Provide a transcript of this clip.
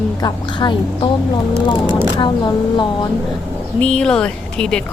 กับไข่ต้มร้อนๆข้าวร้อนๆนี่เลยทีเด็ด